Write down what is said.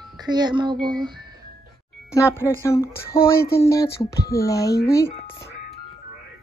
Create Mobile. And I put her some toys in there to play with.